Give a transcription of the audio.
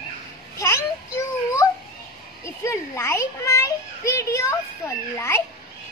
Thank you. If you like my video, so like.